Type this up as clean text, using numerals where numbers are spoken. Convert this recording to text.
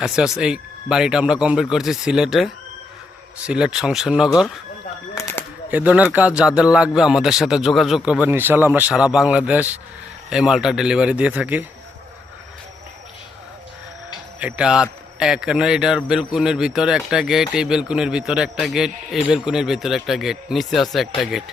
আচ্ছা, এই বাড়িটা আমরা কমপ্লিট করছি সিলেটে, সিলেট শমশেরনগর। এ ধরনের কাজ যাদের লাগবে আমাদের সাথে যোগাযোগ করবেন, ইনশাল্লাহ আমরা সারা বাংলাদেশ এই মালটা ডেলিভারি দিয়ে থাকি। এটা এখানে এটার বেলকুনির ভিতরে একটা গেট, এই বেলকুনির ভিতরে একটা গেট, এই বেলকুনির ভিতরে একটা গেট, নিচে আছে একটা গেট।